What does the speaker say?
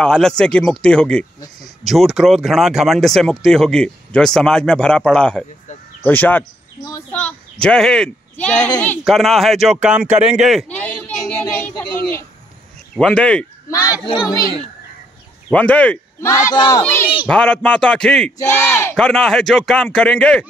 आलस्य की मुक्ति होगी, झूठ, क्रोध, घृणा, घमंड से मुक्ति होगी जो इस समाज में भरा पड़ा है। कोई शक? जय हिंद। जय हिंद। करना है जो काम करेंगे, नहीं रुकेंगे, नहीं थकेंगे। वंदे मातृभूमि, वंदे मातृभूमि, भारत माता की जय। करना है जो काम करेंगे।